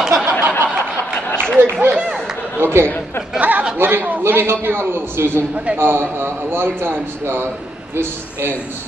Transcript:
She exists. Okay. Let me help you out a little, Susan. Okay. A lot of times this ends.